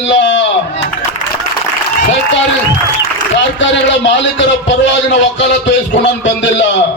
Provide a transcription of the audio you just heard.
ಸರ್ಕಾರಿ ಕಾರ್ಖಾನೆಗಳ ಮಾಲೀಕರ ಪರವಾಗಿ ನಾವು ವಕಾಲತ್ತು ವಹಿಸ್ಕೊಂಡು ನಾನು ಬಂದಿಲ್ಲ.